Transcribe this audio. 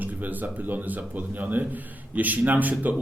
Możliwe zapylony, zapłodniony. Jeśli nam się to